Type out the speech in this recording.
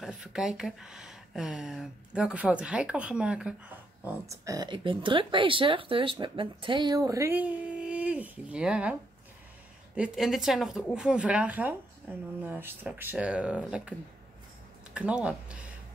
Even kijken welke fouten hij kan gaan maken. Want ik ben druk bezig dus met mijn theorie. Ja. En dit zijn nog de oefenvragen. En dan straks lekker knallen.